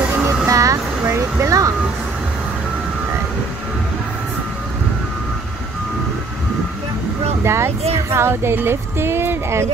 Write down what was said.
Putting it back where it belongs. That's how they lift it and